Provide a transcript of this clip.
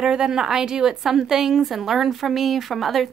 Than I do at some things and learn from me from other